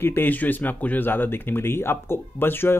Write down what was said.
की टेस्ट जो इसमें आपको जो है ज़्यादा देखने मिलेगी। आपको बस जो है।